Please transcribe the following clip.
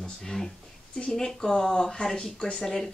ますね。はい、ぜひね、こう春引っ越しされる。